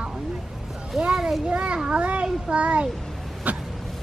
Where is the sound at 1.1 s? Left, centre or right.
Centre.